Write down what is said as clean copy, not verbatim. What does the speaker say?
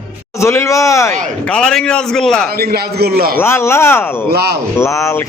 জলিল ভাই, কালারিং রাসগোল্লা। রাসগোল্লা। লাল লাল। লাল। লাল।